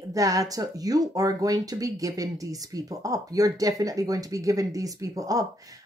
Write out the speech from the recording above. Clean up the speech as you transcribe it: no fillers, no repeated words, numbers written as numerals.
That you are going to be giving these people up. You're definitely going to be giving these people up.